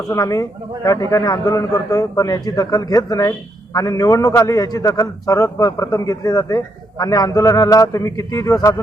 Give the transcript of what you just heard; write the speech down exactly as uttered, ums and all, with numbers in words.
पासून आम्ही या ठिकाणी आंदोलन करतोय, पण याची दखल घेत नाहीत आणि निवडणूक आली याची दखल सर्वात प- प्रथम घेतली जाते आणि आंदोलनाला तुम्ही किती दिवस अजून.